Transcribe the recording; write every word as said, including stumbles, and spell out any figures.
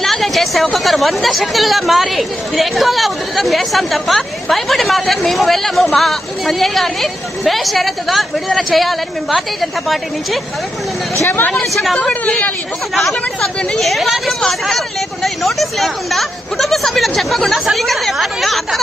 ఇలాగే చేస్తే ఒక్కొక్కరు వంద శక్తులుగా మారి ఇది ఎక్కువగా ఉధృతం చేస్తాం తప్ప భయపడి మాత్రం మేము వెళ్ళము. మా సంజయ్ గారిని బేషరతుగా విడుదల చేయాలని మేము భారతీయ జనతా పార్టీ నుంచి క్షమాపణిస్తున్నాము. ఒక పార్లమెంట్ సభ్యుడిని ఏ మాత్రం అధికారం లేకుండా, నోటీస్ లేకుండా, కుటుంబ సభ్యులకు చెప్పకుండా, స్పీకర్ చెప్పకుండా.